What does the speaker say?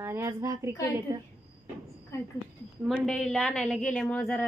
आणि आज भाकरी केले तर काय करते? मंडईला आणायला गेल्यामुळे जरा.